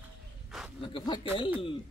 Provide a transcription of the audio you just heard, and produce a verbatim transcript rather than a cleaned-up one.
Lo que pasa es que él.